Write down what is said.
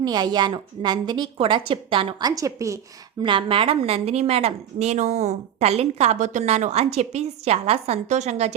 అయ్యాను, నందిని కూడా చెప్తాను అని చెప్పి, మేడం నందిని మేడం నేను తల్లిని కాబోతున్నాను అని చెప్పి చాలా సంతోషంగా.